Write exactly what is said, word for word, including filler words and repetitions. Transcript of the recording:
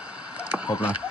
Hộp này.